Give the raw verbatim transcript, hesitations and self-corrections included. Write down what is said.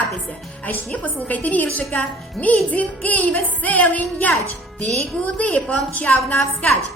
А ще послухайте віршика. Мій дзвінкий веселий м'яч, ти куди помчав навскач?